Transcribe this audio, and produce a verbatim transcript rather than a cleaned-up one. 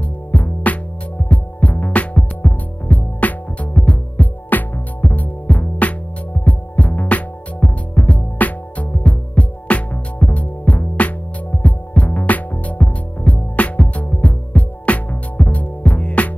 (no speech)